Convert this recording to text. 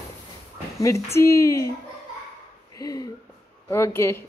Mirchi. Okay.